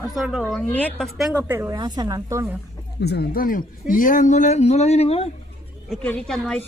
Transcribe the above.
Solo nietas tengo, pero en San Antonio. En San Antonio. ¿Y ya no la vienen a ver? Es que ahorita no hay.